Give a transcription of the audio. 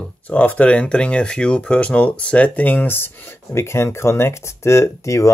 So after entering a few personal settings, we can connect the device.